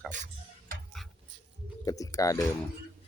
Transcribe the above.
ครับ กติกาเดิม